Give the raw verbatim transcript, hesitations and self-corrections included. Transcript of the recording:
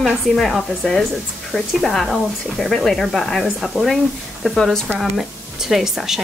Messy my office is. It's pretty bad. I'll take care of it later, but I was uploading the photos from today's session.